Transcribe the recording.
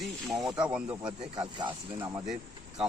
মমতা বন্দ্যোপাধ্যায় কালকে আসবেন আমাদের।